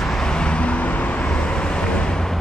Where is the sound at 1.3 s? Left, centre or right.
Centre.